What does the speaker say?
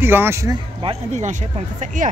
De gancho, né? Bainha de gancho, é pronto. Essa aqui, ó.